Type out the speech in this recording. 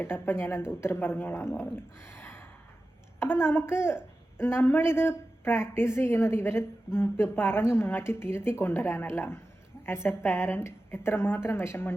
അപ്പം ഞാൻ എന്ത് ഉത്തരം പറഞ്ഞോളാം എന്ന് പറഞ്ഞു. അപ്പം നമ്മളിത് പ്രാക്ടീസ് ചെയ്യുന്നത് ഇവരെ പറഞ്ഞു മാറ്റി തിരുത്തി കൊണ്ടുവരാനല്ല. As A parent എത്രമാത്രം വിഷമം.